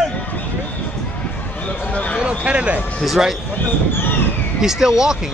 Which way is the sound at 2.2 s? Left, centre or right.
Right.